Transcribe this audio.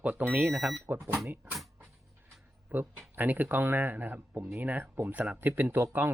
กดตรงนี้นะครับ กดปุ่มนี้ ปุ๊บอันนี้คือกล้องหน้านะครับ ปุ่มนี้นะ ปุ่มสลับที่เป็นตัวกล้อง